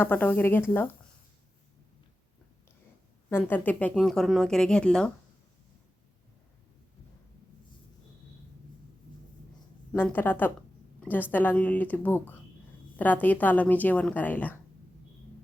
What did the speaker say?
सामान वगैरे घेतलं. नंतर ते पॅकिंग करून वगैरे घेतलं. नंतर आता जास्त लागलेली ती भूक, तर आता इथं आलो मी जेवण करायला.